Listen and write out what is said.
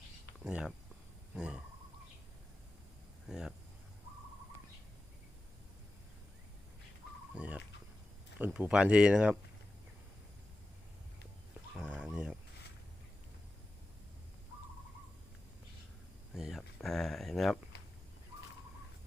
นี่ครับ นี่ นี่ครับ นี่ครับ ต้นภูพานเทนะครับ นี่ครับ นี่ครับเห็นไหมครับ